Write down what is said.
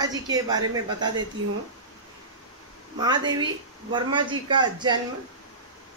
जी के बारे में बता देती हूँ। महादेवी वर्मा जी का जन्म।